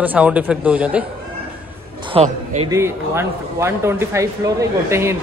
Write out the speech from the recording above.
Sound effect ଦେଉଛନ୍ତି। ତ ଏଇଠି 125 ଫ୍ଲୋରରେ ଗୋଟେ ହିଁ।